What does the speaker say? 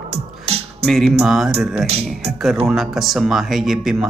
मेरी मार रहे हैं, कोरोना का समा है ये बीमार।